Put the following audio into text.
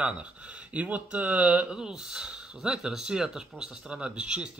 И вот, ну, знаете, Россия это же просто страна бесчестия.